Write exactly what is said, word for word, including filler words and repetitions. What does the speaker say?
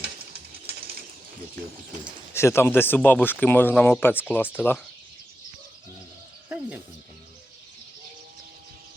Як я купив. Ще там десь у бабушки можна мопед скласти, так? Да? Та ні, він там.